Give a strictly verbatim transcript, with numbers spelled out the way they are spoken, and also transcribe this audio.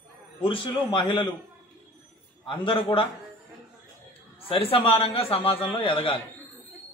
పురుషులు, మహిళలు అందరూ కూడా సరిసమానంగా సమాజంలో ఎదగాలి.